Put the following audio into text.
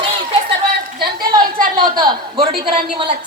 मी इथे सर्व जनतेला विचारलं होतं, बोर्डीकरांनी मला.